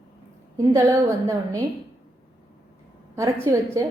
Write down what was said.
இந்த அளவு வந்தவுடனே அரைச்சி வச்ச